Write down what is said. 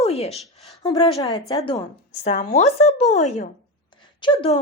Ображається Дон. Само собою. Чудово.